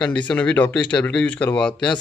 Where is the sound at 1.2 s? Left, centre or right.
Left.